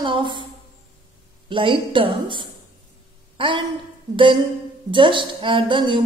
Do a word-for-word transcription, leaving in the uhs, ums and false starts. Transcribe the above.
Of like terms and then just add the.